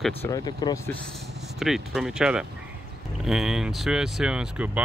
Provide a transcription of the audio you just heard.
It's right across the street from each other. En so sê ons goodbye.